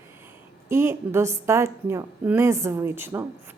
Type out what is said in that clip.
І достатньо незвично.